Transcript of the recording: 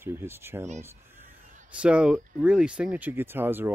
Through his channels. So really, signature guitars are